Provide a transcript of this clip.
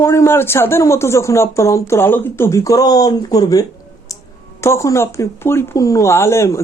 পূর্ণিমার চাঁদের মতো যখন আপনার অন্তর আলোকিত বিকরণ করবে, তখন আপনি পরিপূর্ণ আলেম।